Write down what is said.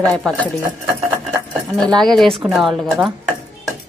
పచ్చడి అన్నీ ఇలాగే చేసుకునేవాళ్ళు కదా.